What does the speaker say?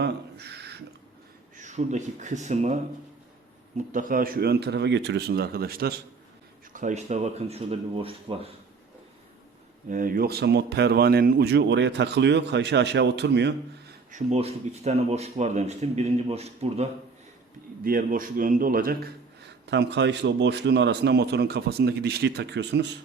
Şuradaki kısmı mutlaka şu ön tarafa getiriyorsunuz arkadaşlar. Şu kayışta bakın, şurada bir boşluk var. Yoksa mod pervanenin ucu oraya takılıyor. Kayışı aşağı oturmuyor. Şu boşluk, iki tane boşluk var demiştim. Birinci boşluk burada. Diğer boşluk önde olacak. Tam kayışla o boşluğun arasına motorun kafasındaki dişliği takıyorsunuz.